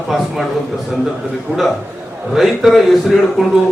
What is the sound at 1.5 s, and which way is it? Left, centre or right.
Speech, centre.